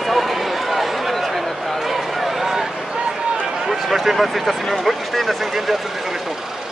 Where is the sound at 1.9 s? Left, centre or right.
Centre.